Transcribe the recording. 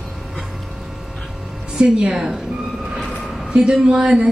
Seigneur, fais de moi un